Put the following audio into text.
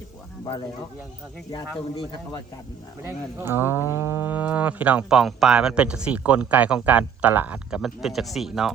บ่แล้ว ยาตัวมันดีเขาก็ว่ากันนะเงิน อ๋อ พี่น้องปองปายมันเป็นจักสี่กลไกของการตลาดกับมันเป็นจักสี่เนาะ